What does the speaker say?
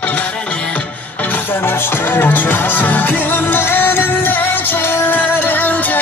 부담 없이 들어줘. 지금 나는 내 제일 아름다운.